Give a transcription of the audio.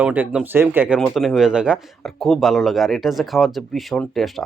মোটামুটি একদম সেম কেকের মতনই হয়ে যায় আর খুব ভালো লাগে। আর এটা যে খাওয়ার যে ভীষণ টেস্ট।